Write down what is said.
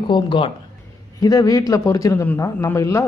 Home card இதை வீட்டில் பொறிச்சிருந்தோம்னா நம்ம எல்லா.